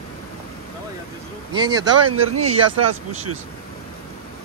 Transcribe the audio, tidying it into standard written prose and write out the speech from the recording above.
Давай я держу. Не-не, давай нырни, я сразу спущусь.